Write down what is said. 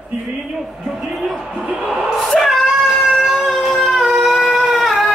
Tirinho, giochino, giochino. Sì!